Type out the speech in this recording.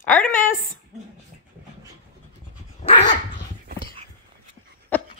Artemis!